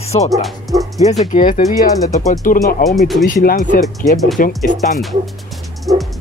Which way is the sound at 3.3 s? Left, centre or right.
Left.